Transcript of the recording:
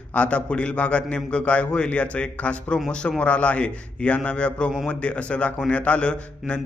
आता पुढील भागात नेमकं काय होईल याचा एक खास प्रोमो समोर आला आहे. या नव्या प्रोमोमध्ये असं दाखवण्यात आलं.